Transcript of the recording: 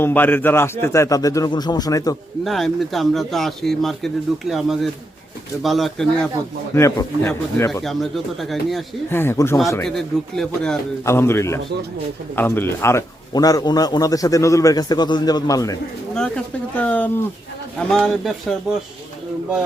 বাইরের যারা আসতে চায় তাদের জন্য কোনো সমস্যা নাই তো? না, এমনিতে আমরা তো আসি, মার্কেটে ঢুকলে আমাদের ভালো একটা নিরাপদ নিরাপদ, হ্যাঁ, নিরাপদ। নিরাপদে থাকি। আমরা যত টাকায় নিয়ে আসি, হ্যাঁ, কোনো সমস্যা নেই। মার্কেটে ঢুকলে পরে আর আলহামদুলিল্লাহ, আলহামদুলিল্লাহ। আর ওনাদের সাথে নজরুল ভাইয়ের কাছ থেকে কতদিন যাবত মাল নেন? ওনার কাছ থেকে তো আমার ব্যবসার বয়স।